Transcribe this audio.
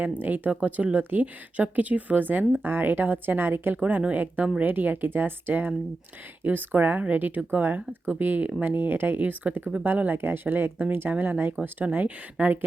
এই তো কচুরলতি, সব কিছুই ফ্রোজেন। আর এটা হচ্ছে নারিকেল কোড়ানো, একদম রেডি আর কি, জাস্ট ইউজ করা, ready to go. খুবই মানে এটা ইউজ করতে খুবই ভালো লাগে আসলে, একদমই ঝামেলা নাই, কষ্ট নাই। নারিকেল।